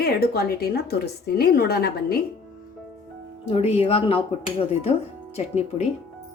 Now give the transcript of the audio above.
ಎರಡು ಕ್ವಾಲಿಟಿನ ತೋರಿಸ್ತೀನಿ, ನೋಡೋಣ ಬನ್ನಿ. ನೋಡಿ, ಇವಾಗ ನಾವು ಕೊಟ್ಟಿರೋದು ಇದು ಚಟ್ನಿ ಪುಡಿ.